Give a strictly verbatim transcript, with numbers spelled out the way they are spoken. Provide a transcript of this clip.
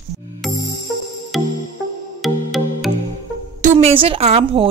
To measure armhole,